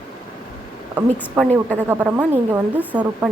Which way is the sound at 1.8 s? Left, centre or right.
Centre.